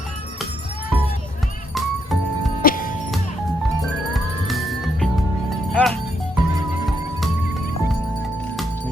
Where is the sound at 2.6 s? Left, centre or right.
Left.